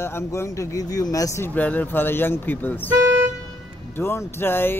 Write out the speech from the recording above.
I'm going to give you message, brother, for the young people. Don't try.